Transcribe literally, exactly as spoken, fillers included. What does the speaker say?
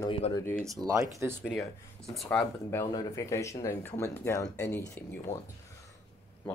All you gotta do is like this video, subscribe with the bell notification, and comment down anything you want.